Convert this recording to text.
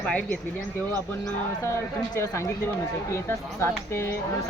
bite घेतलेली आणि तेव्हा आपण असं तुम्ही तेव्हा सांगितले पण होतं की येत्या 7 ते